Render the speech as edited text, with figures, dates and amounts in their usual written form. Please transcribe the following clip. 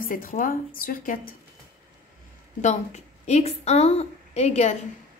C'est 3 sur 4. Donc, x1 égale.